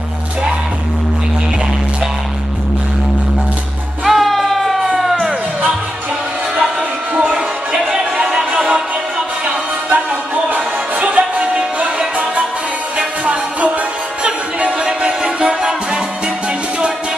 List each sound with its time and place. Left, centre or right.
4.0 s music: centre
4.8 s music: centre
7.2 s music: right
9.8 s music: right